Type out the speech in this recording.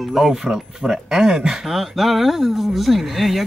Oh, for the end. Huh? No, this ain't the end. Y'all